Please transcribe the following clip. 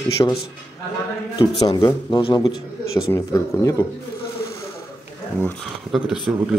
Еще раз. Тут цанга должна быть. Сейчас у меня под рукой нету. Вот. Вот так это все выглядит.